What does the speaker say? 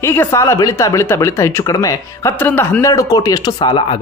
ಹೀಗೆ ಸಾಲ ಬೆಳೀತಾ ಬೆಳೀತಾ ಬೆಳೀತಾ ಹೆಚ್ಚು ಕಡಿಮೆ 10ರಿಂದ 12 ಕೋಟಿಯಷ್ಟು ಸಾಲ ಆಗುತ್ತೆ.